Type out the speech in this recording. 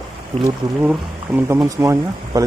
Dulur-dulur, teman-teman semuanya, balik.